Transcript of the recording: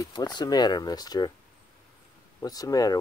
What's the matter, mister? What's the matter?